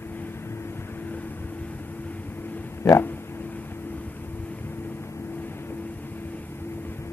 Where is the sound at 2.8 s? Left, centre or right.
Left.